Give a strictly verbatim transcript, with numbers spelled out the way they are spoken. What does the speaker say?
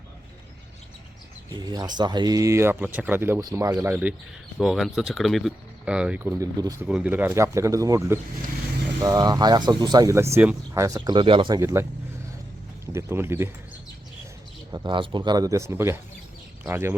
हे असं आहे आपला छकडा दिल्यापासून मागं लागले. दोघांचं छकडं मी दु- अं, हे करून दिलं, दुरुस्त करून दिलं, कारण की आपल्याकडंच मोडलं. आता हाय असा जो सांगितला सेम हाय असा कलर द्यायला सांगितलाय, देतो म्हणली ते. आता आज फोन करायचं त्यासनी, बघा आज या.